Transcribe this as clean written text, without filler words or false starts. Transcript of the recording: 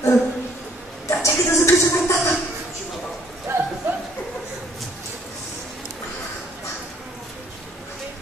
Да, чакай да заключа вратата.